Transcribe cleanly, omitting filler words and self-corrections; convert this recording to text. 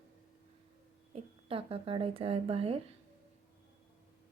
एक टाका काढायचा आहे बाहेर.